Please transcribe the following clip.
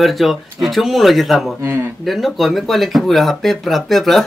ကၠီ ယဆိကမိၣ်လီၤယသးမး, ဒီးနီၢ်ကီၢ်မ့ၢ်ကွၢ်လၢခံပူၤဒီး ဟးပဲပြးပဲပြး